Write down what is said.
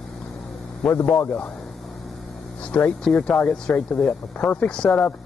Where'd the ball go? Straight to your target, straight to the hip. A perfect setup.